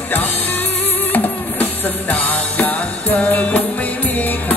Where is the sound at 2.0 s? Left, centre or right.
Left.